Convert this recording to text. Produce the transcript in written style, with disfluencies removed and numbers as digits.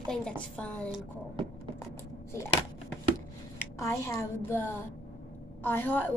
Thing that's fun and cool. So yeah, I have the iHeart.